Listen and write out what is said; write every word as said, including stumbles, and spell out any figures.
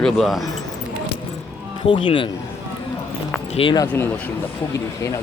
여러분, 포기는 개나 주는 것입니다. 포기는 개나.